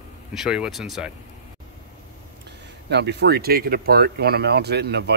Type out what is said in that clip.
and show you what's inside. Now, before you take it apart, you want to mount it in a